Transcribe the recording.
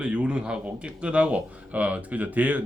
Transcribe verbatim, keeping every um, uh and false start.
유능하고 깨끗하고 어, 그죠? 대.